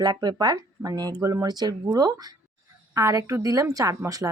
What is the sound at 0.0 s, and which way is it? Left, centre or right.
Speech, right.